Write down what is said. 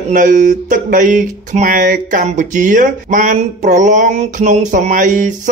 នៅទឹកដីខ្មែរកម្ពុជា បានប្រឡងក្នុងសម័យ។